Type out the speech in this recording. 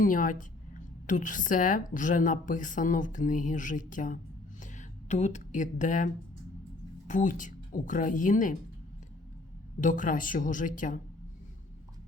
Тут все вже написано в книгі життя. Тут іде путь України до кращого життя.